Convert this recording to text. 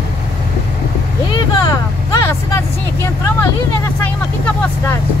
Viva! Olha a cidadezinha aqui, entramos ali, né? Já saímos aqui, acabou a cidade.